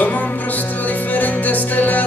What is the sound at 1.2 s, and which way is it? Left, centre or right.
Music, left.